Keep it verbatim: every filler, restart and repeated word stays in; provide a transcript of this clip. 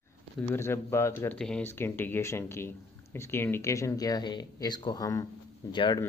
तो व्यूअर्स, अब बात करते हैं इसकी इंडिकेशन की। इसकी इंडिकेशन क्या है? इसको हम जाड़ में।